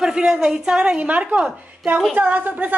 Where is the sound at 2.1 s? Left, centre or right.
Right.